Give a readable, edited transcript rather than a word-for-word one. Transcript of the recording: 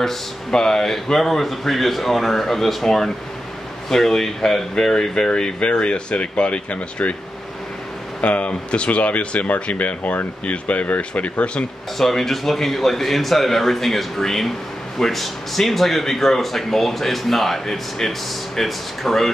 By whoever was the previous owner of this horn clearly had very, very, very acidic body chemistry. This was obviously a marching band horn used by a very sweaty person. So I mean, just looking at like the inside of everything is green, which seems like it would be gross, like mold. It's not. It's corrosion.